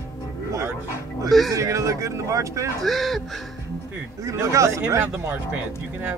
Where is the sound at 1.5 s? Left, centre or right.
Right.